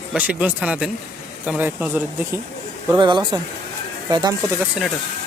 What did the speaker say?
বা শিবগঞ্জ থানাধীন। তো আমরা এক নজরে দেখি। বড় ভাই ভালো আছেন? ভাই দাম কত যাচ্ছেন এটার?